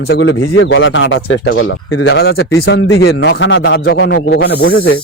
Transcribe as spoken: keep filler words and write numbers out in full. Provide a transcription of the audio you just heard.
গামছাগুলো ভিজিয়ে গলাটা আটার চেষ্টা করলাম, কিন্তু দেখা যাচ্ছে পিছন দিকে নখানা দাঁত যখন ও- ওখানে বসেছে।